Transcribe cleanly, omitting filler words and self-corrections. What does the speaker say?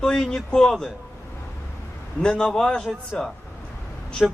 І ніколи не наважиться чи